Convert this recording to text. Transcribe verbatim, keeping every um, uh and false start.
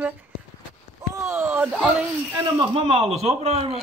Oh, alleen. En dan mag mama alles opruimen.